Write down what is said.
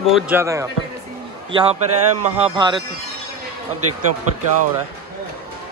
बहुत ज़्यादा है यहाँ पर। यहाँ पर है महाभारत। अब देखते हैं ऊपर क्या हो रहा है।